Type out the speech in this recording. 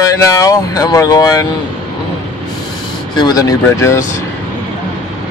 Right now, and we're going see where the new bridge is.